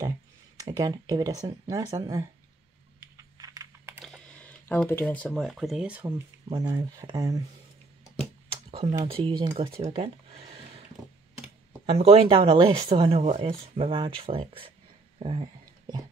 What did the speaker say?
There. Again, iridescent. Nice, aren't they? I will be doing some work with these when I've come round to using glitter again. I'm going down a list so I know what is. Mirage Flakes. Right, yeah.